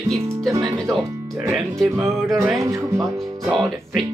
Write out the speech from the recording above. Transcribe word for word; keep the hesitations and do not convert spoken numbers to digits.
Gifte mig med dotteren till mördarens goodbye, sade.